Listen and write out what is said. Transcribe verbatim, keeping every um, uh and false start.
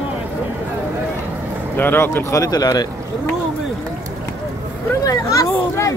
العراقي، الخليط العراقي. الرومي. رومي الأصلي.